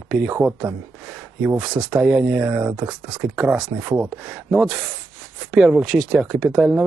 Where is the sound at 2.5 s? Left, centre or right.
Right.